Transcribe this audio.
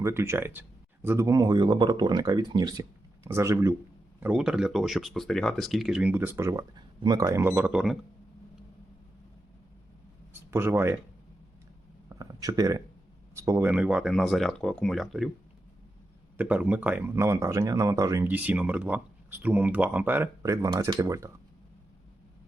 Виключається. За допомогою лабораторника від FNIRSI заживлю роутер для того, щоб спостерігати, скільки ж він буде споживати. Вмикаємо лабораторник. Споживає 4,5 Вт на зарядку акумуляторів. Тепер вмикаємо навантаження, навантажуємо DC номер 2 струмом 2 А при 12 вольтах.